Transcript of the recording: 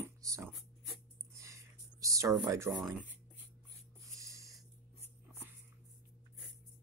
So, start by drawing.